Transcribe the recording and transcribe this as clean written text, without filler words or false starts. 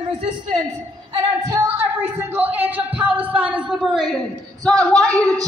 Resistance and until every single inch of Palestine is liberated. So I want you to